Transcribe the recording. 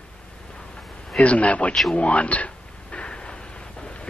Isn't that what you want?